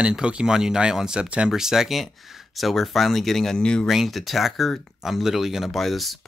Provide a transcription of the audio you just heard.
And in Pokemon Unite on September 2nd. So we're finally getting a new ranged attacker. I'm literally going to buy this.